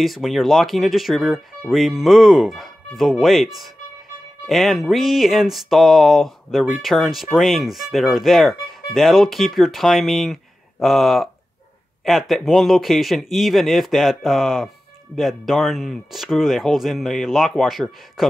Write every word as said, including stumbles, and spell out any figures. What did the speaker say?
When you're locking a distributor, remove the weights and reinstall the return springs that are there. That'll keep your timing uh, at that one location, even if that uh, that darn screw that holds in the lock washer comes.